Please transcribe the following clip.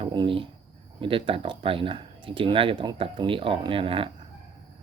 องค์นี้ไม่ได้ตัดออกไปนะ จริงๆน่าจะต้องตัดตรงนี้ออกเนี่ยนะฮะ